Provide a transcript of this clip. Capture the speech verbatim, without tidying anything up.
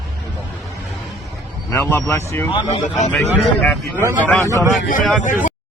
May Allah bless you and make you happy.